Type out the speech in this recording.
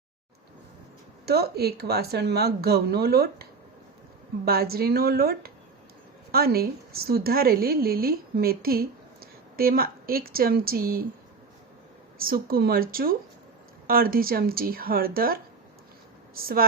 તો એક વાસણમાં ઘઉંનો લોટ, બાજરીનો લોટ અને સુધારેલી લીલી મેથી, તેમાં 1 ચમચી સૂકું મરચું, અડધી ચમચી હળદર, સ્વાદ.